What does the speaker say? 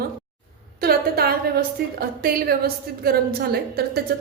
तर आता डाळ व्यवस्थित, तेल व्यवस्थित गरम झालंय, तर त्याच्यात.